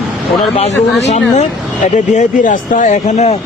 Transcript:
ওনার বাসভবনের সামনে এটা ভিআইপি রাস্তা, এখানে।